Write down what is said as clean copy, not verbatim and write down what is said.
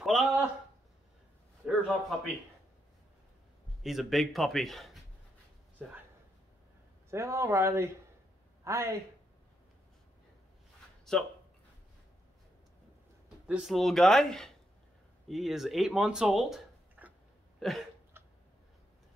Voila! There's our puppy. He's a big puppy. Say hello, Riley. Hi. So, this little guy, he is 8 months old.